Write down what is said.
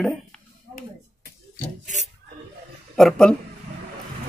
है, पर्पल।